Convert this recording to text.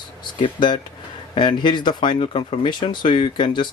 Skip that. And here is the final confirmation. So you can just